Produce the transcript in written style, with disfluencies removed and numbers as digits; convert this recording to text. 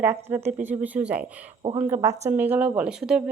ডাক্তারদের পিছু পিছু যায়। ওখানকার বাচ্চা মেয়েগুলোও বলে, শুধু।